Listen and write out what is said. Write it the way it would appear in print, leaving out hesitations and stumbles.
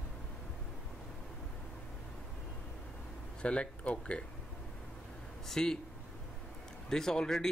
Select OK. See, this already